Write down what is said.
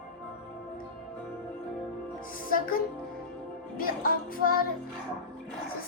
Sakın bir akvaryum.